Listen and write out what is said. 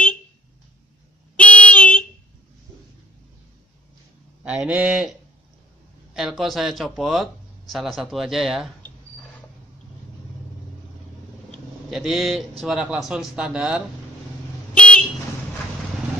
Nah, ini elko saya copot salah satu aja ya. Jadi suara klakson standar.